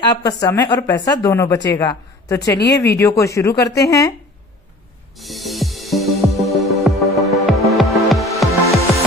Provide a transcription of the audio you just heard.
आपका समय और पैसा दोनों बचेगा। तो चलिए वीडियो को शुरू करते हैं।